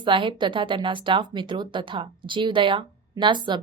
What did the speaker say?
સાહેબ તથા તેમના સ્ટાફ મિત્રો તથા જીવદયાના સભ્યો.